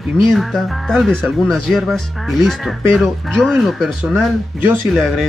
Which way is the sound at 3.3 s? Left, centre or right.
Centre.